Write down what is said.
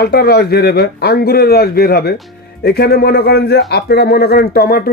মালটার রস বের হবে, আঙ্গুরের রস বের হবে। এখানে মনে করেন যে আপনারা মনে করেন টমেটো।